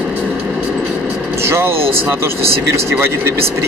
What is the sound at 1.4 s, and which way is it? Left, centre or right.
Speech, right.